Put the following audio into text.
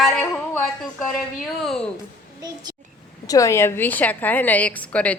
અરે હું વાતું કરવ્યું. જો અહીંયા વિશાખા હે ને એક્સ કરે.